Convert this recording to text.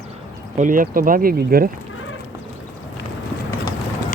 ઓલી એક તો ભાગી ગઈ ઘરે.